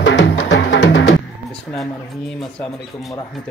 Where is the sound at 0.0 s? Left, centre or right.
Left.